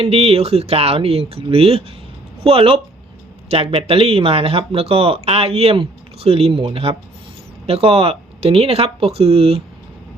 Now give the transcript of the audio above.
GND ก็คือ ground นั่นเองหรือ ขั้วลบ จากแบตเตอรี่มานะครับ แล้วก็ REM ก็คือรีโมทนะครับ แล้วก็ตัวนี้นะครับก็คือ